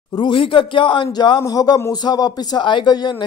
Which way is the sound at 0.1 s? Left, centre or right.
Left.